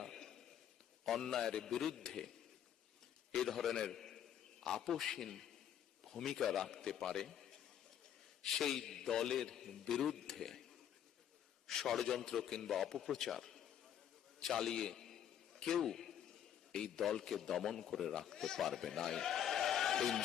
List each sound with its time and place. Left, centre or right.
0.0 s a sound: centre
1.0 s a man's voice: centre
3.3 s a man's voice: centre
11.7 s a man's voice: centre
14.4 s a sound: centre
17.0 s a man's voice: centre